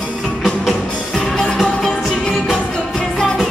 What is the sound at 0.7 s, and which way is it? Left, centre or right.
Music, centre.